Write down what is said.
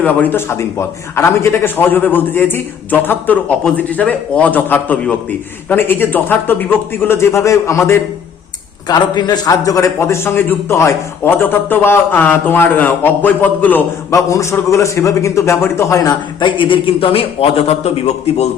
ব্যবহৃত স্বাধীন পদ। আর আমি যেটাকে সহজভাবে বলতে চেয়েছি যথার্থর অপোজিট হিসাবে অযথার্থ বিভক্তি। কারণ এই যে যথার্থ বিভক্তিগুলো যেভাবে আমাদের কারক নির্ণয়ে সাহায্য করে, পদের সঙ্গে যুক্ত হয়, অযথার্থ বা তোমার অব্যয় পদগুলো বা অনুসর্গগুলো সেভাবে কিন্তু ব্যবহৃত হয় না, তাই এদের কিন্তু আমি অযথার্থ বিভক্তি বলতে।